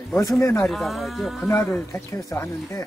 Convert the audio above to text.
머슴의 날이라고 하죠. 그날을 택해서 하는데.